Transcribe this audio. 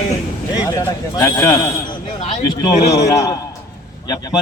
Doctor Vishnu ಅವರ.